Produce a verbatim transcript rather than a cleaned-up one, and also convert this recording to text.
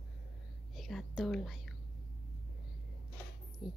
해가 떠올라요. 이